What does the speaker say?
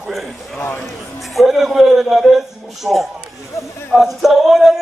Kuenda, kwete kuverenga bedzi mushoko, asi taona.